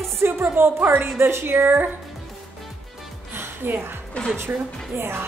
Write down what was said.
Super Bowl party this year. Yeah. Is it true? Yeah.